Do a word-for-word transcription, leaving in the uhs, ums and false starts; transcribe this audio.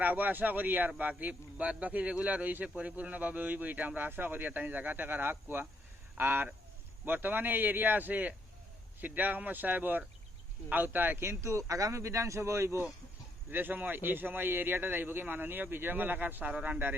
আবার আশা করি আর বাকি বাদ বাকি যেগুলা রয়েছে পরিপূর্ণভাবে হইব, এটা আমরা আশা করি। আর তাই জায়গা টাকা রাখ কোয়া। আর বর্তমানে এই এরিয়া আছে সিদ্ধাক আহমদ সাহেবর আওতায়, কিন্তু আগামী বিধানসভা হইব যে সময়, এই সময় এই এরিয়াটা যাইব কি মাননীয় বিজয় মালাকার স্যারের আন্ডারে।